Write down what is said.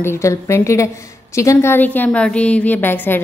Digital printed है, चिकनकारी की embroidery हुई है, बैक साइड।